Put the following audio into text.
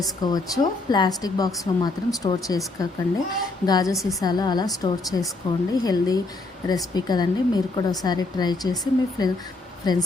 చేసుకోవచ్చు. ప్లాస్టిక్ బాక్స్లో మాత్రం స్టోర్ చేసుకోకండి, గాజు సీసాలో అలా స్టోర్ చేసుకోండి. హెల్దీ రెసిపీ కదండి. మీరు కూడా ఒకసారి ట్రై చేసి మీ ఫ్రెండ్స్.